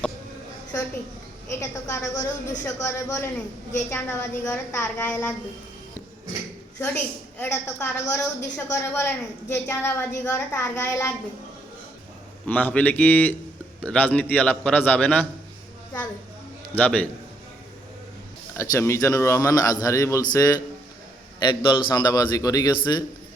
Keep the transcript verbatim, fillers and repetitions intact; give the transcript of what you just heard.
সঠিক। এটা তো কারো ঘরে উদ্দেশ্য করে বলে নেই, যে চাঁদাবাজি করে তার গায়ে লাগবে। সঠিক। এটা তো কারো ঘরে উদ্দেশ্য করে বলে নেই, যে চাঁদাবাজি করে তার গায়ে লাগবে। মাহফিলে কি রাজনীতি আলাপ করা যাবে না? যাবে। যাবে। আচ্ছা, মিজানুর রহমান আজহারি বলছে একদল চাঁদাবাজি করে গেছে।